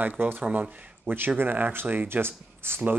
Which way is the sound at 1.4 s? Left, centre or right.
Right.